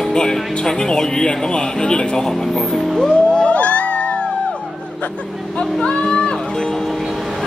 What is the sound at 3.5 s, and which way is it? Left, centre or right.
Music, left.